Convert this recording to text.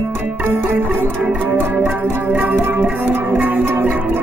(no speech)